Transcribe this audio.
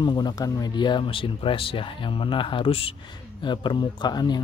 Menggunakan media mesin press ya, yang mana harus permukaan yang